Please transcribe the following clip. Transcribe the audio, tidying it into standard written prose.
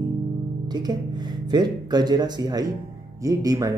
ठीक है। फिर कजरा सिहाई, ये डी माइनर।